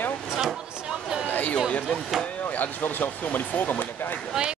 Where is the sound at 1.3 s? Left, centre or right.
Left.